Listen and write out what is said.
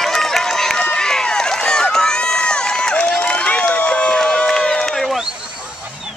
Tell you what.